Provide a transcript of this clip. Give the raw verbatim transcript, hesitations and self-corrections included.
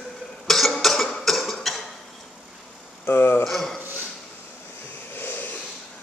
Uh.